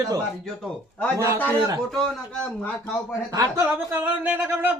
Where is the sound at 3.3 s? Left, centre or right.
Right.